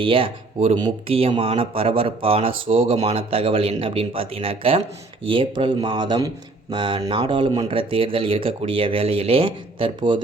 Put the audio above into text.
ஒரு முக்கியமான பரபரப்பான சோகமான தகவல் என்ன அப்படின்னு பார்த்தீங்கன்னாக்கா, ஏப்ரல் மாதம் நாடாளுமன்ற தேர்தல் இருக்கக்கூடிய வேளையிலே தற்போது.